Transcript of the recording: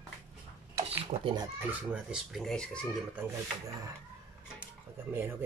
Squatin natin, alisin muna natin spring guys kasi hindi matanggal pag may ano.